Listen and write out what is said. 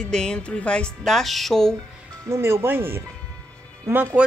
Dentro e vai dar show no meu banheiro. Uma coisa.